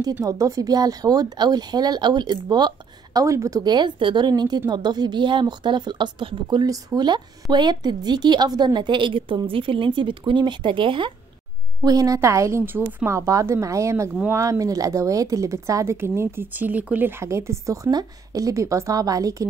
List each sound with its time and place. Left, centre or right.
0.2 s speech: right
3.3 s speech: right
3.6 s a woman's voice: right
4.3 s a woman's voice: right
6.6 s a woman's voice: right
7.0 s a woman's voice: right
11.8 s speech: right
17.9 s a woman's voice: right